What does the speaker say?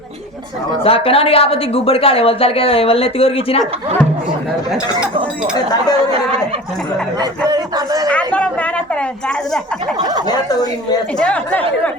చక్కనాని కాకపోతే గుబ్బడి కాడ ఎవరి తలకాయ ఎవరిని ఎత్తి కొరికిచ్చిన? అందరం మేనత్తరే కాదురా. మేత.